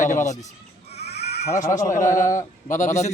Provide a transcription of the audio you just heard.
বাধা দিছে, সারা সকাল এরা বাধা দিছে।